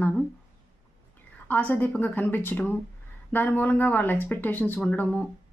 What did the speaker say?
ఆశాదీపంగా కనిపించడము, దాని మూలంగా వాళ్ళ ఎక్స్పెక్టేషన్స్ ఉండడము.